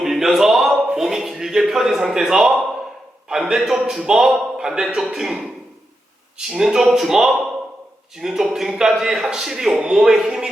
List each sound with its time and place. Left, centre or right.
0.0 s a sound: centre
0.9 s a man's voice: centre
6.5 s a man's voice: centre